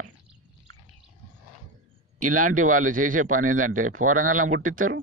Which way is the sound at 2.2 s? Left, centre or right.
Right.